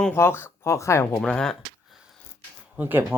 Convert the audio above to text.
เพาะไข่ของผมนะฮะ เพิ่งเก็บ